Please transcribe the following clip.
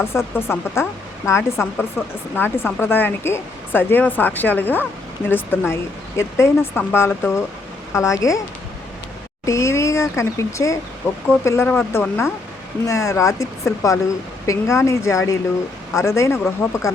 వారసత్వ సంపద నాటి సంప్రదాయానికి సజీవ సాక్ష్యాలుగా నిలుస్తున్నాయి. ఎత్తైన స్తంభాలతో అలాగే టీవీగా కనిపించే ఒక్కో పిల్లర్ వద్ద ఉన్న రాతి శిల్పాలు, పింగాణి జాడీలు, అరుదైన గృహోపకరణాలు.